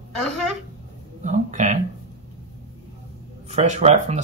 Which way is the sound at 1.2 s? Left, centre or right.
Right.